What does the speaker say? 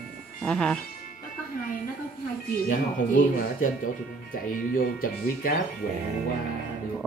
À hả? Nó có hai chiều. Dạ, Hùng Vương là ở trên chỗ tụi con chạy vô Trần Quý Cáp quẹo qua đường.